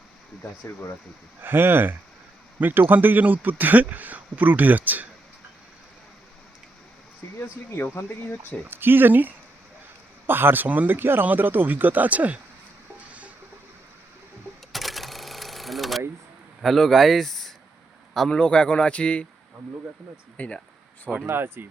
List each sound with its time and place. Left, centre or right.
1.4 s speech: right
7.3 s speech: left
8.7 s speech: right
13.1 s music: centre
14.7 s cash register: centre
16.6 s a man's voice: centre
20.3 s a man's voice: centre
21.2 s speech: right